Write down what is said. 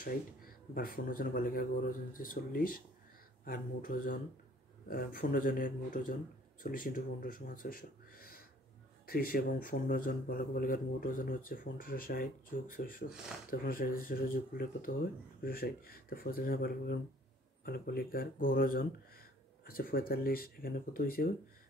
60। আবার 15 জন বালিকার গড় ওজন হচ্ছে 40, আর মোট ওজন 15 জনের মোট ওজন 40 ইন্টু 15 সমান 630 এবং 15 জন বালক বালিকার মোট ওজন হচ্ছে 1560 যোগ 600। তো 1560 600 যোগ করলে কত হবে? 660। তো 45 জন বালক বালিকার গড় ওজন আছে 45, এখানে কত হয়েছে?